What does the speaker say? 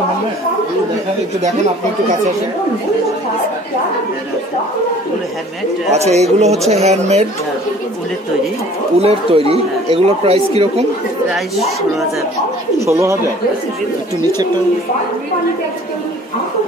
দেখেন, একটু দেখেন, আপনি একটু কাছে আসেন। এগুলো হ্যান্ডমেড। আচ্ছা, এগুলো হচ্ছে হ্যান্ডমেড, উলের তৈরি। উলের তৈরি। এগুলোর প্রাইস কিরকম? প্রাইস 16,000। 16,000। একটু নিচেরটা।